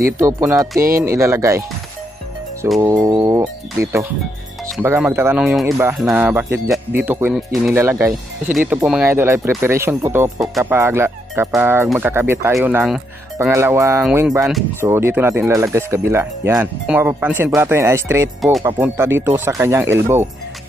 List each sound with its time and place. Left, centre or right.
0.2 s speech: centre
2.6 s speech: centre